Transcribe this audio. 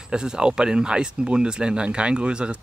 Das ist auch bei den meisten Bundesländern kein größeres